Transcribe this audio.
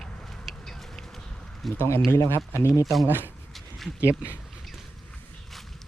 ไม่ต้องอันนี้แล้วครับ อันนี้ไม่ต้องแล้ว เก็บ